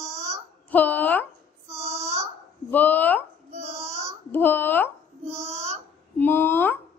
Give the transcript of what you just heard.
फ, ब, भ, म.